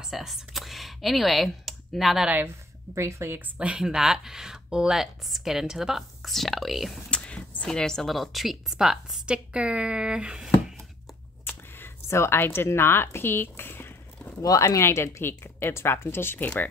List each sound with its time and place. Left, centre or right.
0.0 s speech: centre
2.9 s a woman's voice: right
3.3 s a woman's voice: right
3.8 s speech: centre
7.1 s speech: centre
12.1 s speech: left
14.4 s speech: left
14.8 s speech: left